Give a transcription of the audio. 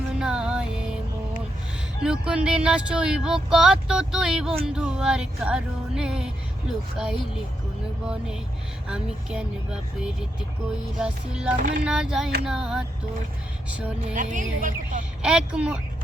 না এমন। লুকুন দিনা সইব কত তুই বন্ধু আর কারণে লুকাইলি কোন বনে। আমি কেন বা পীড়িত কইরা ছিলাম না যাই না তোর শোনে। এক।